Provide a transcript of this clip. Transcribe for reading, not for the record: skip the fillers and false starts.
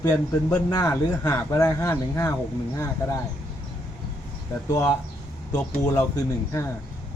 เปลี่ยนเป็นเบิ้ลหน้าหรือหาบก็ได้515 615ก็ได้ แต่ตัวปูเราคือ15